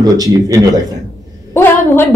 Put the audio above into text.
To achieve in your lifetime? Oh, I have.